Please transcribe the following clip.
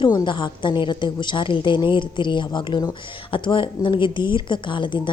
ಒಂದು ಆಗ್ತಾನೆ ಇರುತ್ತೆ, ಹುಷಾರಿಲ್ದೇನೆ ಇರ್ತೀರಿ ಯಾವಾಗ್ಲೂ, ಅಥವಾ ನನಗೆ ದೀರ್ಘಕಾಲದಿಂದ.